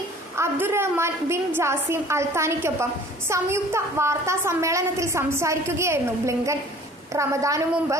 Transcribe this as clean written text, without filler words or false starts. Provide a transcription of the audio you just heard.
Abdulrahman bin Jassim അൽത്താനിക്കൊപ്പം സംയുക്ത വാർത്താ സമ്മേളനത്തിൽ സംസാരിക്കുകയായിരുന്നു ബ്ലിങ്കൻ. റമദാനു മുമ്പ്